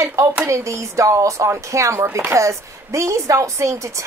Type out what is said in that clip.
Opening these dolls on camera because these don't seem to